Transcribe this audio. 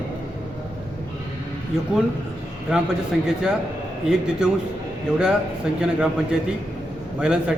एकूण ग्रामपंचायत संख्येच्या एक द्वितीयांश एवढ्या संख्येनं ग्रामपंचायती महिलांसाठी.